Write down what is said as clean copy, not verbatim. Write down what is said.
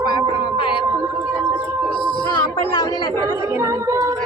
हा, आपण लावलेलं असतं ना सगळ्यांना नंतर.